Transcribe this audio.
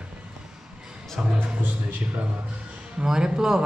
Самое вкусное чайхана. Море плова.